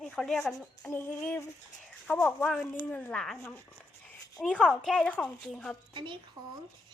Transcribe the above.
นี่เขาเรียกกัน อันนี้ เขาบอกว่าอันนี้เงินล้านครับ อันนี้ของแท้หรือของจริงครับ อันนี้ของ